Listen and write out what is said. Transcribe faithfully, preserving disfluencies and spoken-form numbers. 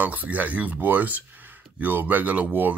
You had Hughes Boys, your regular warrior.